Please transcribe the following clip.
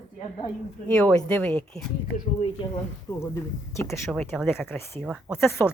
Я даю. І ось, диви, які. Тільки що витягла з того, диви. Тільки що витягла, яка красива. Оце сорт.